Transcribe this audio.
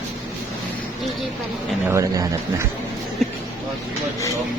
GG pala. Yan ako, naghahanap na.